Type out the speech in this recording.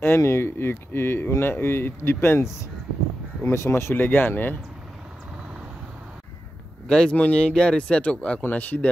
Yani it depends umesoma shule gani, eh? Guys, mwenye gari si hakuna shida.